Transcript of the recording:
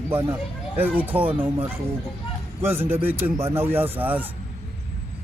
Ubana eyi, ukhona umahluko kwezinto ebecinga ubana uyazazi.